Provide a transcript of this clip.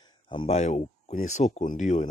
Ambayo kwenye soko ndio.